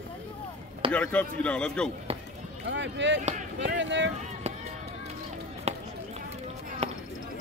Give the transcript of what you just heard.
You gotta come to you now. Let's go. All right, Pitt. Put her in there.